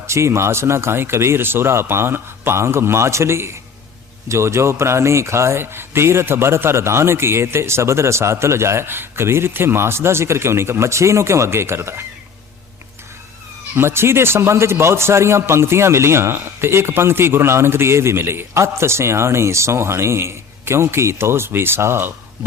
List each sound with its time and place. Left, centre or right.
0.1 s a man's voice: right
13.7 s a man's voice: right